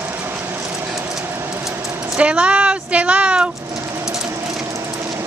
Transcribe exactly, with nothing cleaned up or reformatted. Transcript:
Stay low, stay low.